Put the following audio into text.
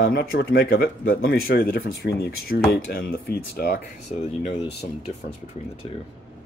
I'm not sure what to make of it, but let me show you the difference between the extrudate and the feedstock so that you know there's some difference between the two.